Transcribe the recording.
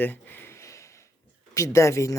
Піде війна.